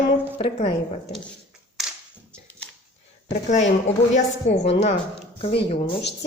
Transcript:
Приклеювати. Приклеїмо обов'язково на клейоночці.